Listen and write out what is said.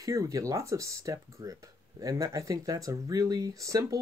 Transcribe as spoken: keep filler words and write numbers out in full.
Here we get lots of step grip, and that, I think that's a really simple